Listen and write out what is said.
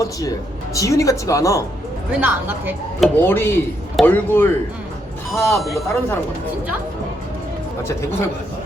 맞지? 지윤이 같지가 않아. 왜 나 안 같아? 그 머리, 얼굴 다 뭔가 다른 사람 같아. 진짜? 나 진짜 대구 살고 싶다.